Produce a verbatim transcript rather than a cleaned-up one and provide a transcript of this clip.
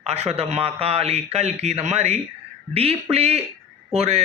அஸ்வத்தம்மா, காளி, கல்கி, இந்த மாதிரி டீப்லி ஒரு.